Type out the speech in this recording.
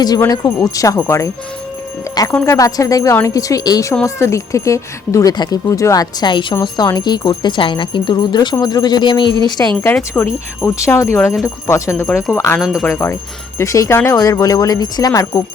জীবনে খুব উৎসাহ করে। এখনকার বাচ্চারা দেখবে অনেক কিছুই এই সমস্ত দিক থেকে দূরে থাকে, পুজো আচ্ছা এই সমস্ত অনেকেই করতে চায় না, কিন্তু রুদ্র সমুদ্রকে যদি আমি এই জিনিসটা এনকারেজ করি, উৎসাহ দিই, ওরা কিন্তু খুব পছন্দ করে, খুব আনন্দ করে করে। তো সেই কারণে ওদের বলে বলে দিচ্ছিলাম। আর